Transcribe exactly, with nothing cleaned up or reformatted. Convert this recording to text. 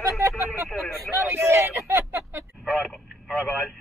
Holy shit! All right, all right, guys.